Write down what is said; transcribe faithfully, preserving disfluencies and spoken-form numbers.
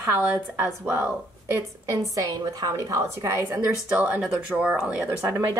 Palettes as well. It's insane with how many palettes, you guys, and there's still another drawer on the other side of my desk.